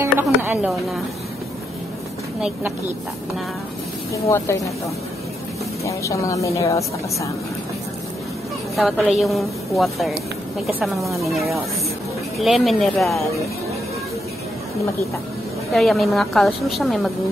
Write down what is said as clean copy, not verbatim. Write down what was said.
Meron ako na ano, na like nakita na yung water na to. Meron siyang mga minerals na kasama. Dapat pala yung water may kasamang mga minerals. Le Minerale. Hindi makita. Pero yeah, may mga calcium siya, may magnesium.